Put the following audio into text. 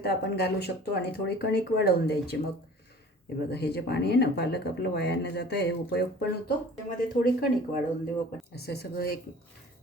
तर आपण घालू शकतो आणि थोडी कणिक वाढवून द्यायची. मग हे बघा, हे जे पाणी आहे ना, पालक आपलं वाया न जाता हे उपयोग पण होतो. त्यामध्ये थोडी कणिक वाढवून देऊ आपण. असं सगळं एक.